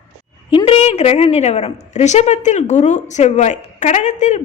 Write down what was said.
இன்றைய கிரக நிலவரம்: ரிஷபத்தில் குரு செவ்வாய், கடகத்தில்